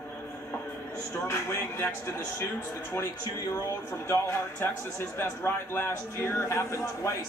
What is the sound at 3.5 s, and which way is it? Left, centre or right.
A man's voice, left.